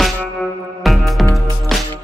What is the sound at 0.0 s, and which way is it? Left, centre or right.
Music, centre.